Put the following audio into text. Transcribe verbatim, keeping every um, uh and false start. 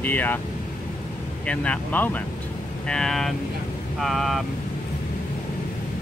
Idea in that moment. And um,